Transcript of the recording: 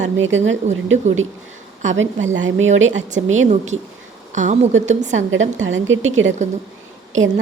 കാർമേഘങ്ങൾ ഉരുണ്ടുകൂടി. അവൻ വല്ലായ്മയോടെ അച്ചമ്മയെ നോക്കി. ആ മുഖത്തും സങ്കടം തളം കെട്ടിക്കിടക്കുന്നു.